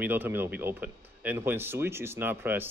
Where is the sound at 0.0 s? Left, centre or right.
Centre.